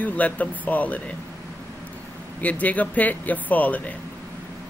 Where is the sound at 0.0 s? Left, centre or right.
Centre.